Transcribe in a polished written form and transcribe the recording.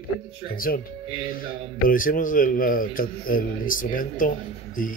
canción. Pero hicimos el instrumento y